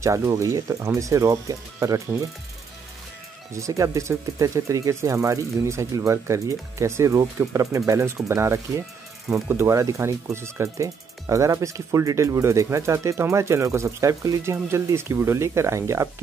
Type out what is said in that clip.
चालू हो गई है। तो हम इसे रोप के ऊपर रखेंगे। जैसे कि आप देख सकते हो कितने अच्छे तरीके से हमारी यूनिसाइकिल वर्क कर रही है, कैसे रोप के ऊपर अपने बैलेंस को बना रखी है। हम आपको दोबारा दिखाने की कोशिश करते हैं। अगर आप इसकी full detail video देखना चाहते हैं तो हमारे चैनल को सब्सक्राइब कर लीजिए, हम जल्दी इसकी वीडियो लेकर आएंगे आपके।